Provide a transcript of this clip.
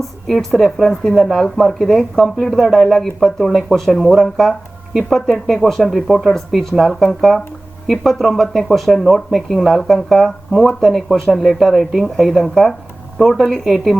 It's ರೆಫರೆನ್ಸ್ದಿಂದ 4 mark ಇದೆ. Complete the dialogue 27ನೇ question 3 ಅಂಕ, 28ನೇ question reported speech 4 ಅಂಕ, 29ನೇ question note making 4 ಅಂಕ, 30ನೇ question letter writing 5 ಅಂಕ. Totally 80.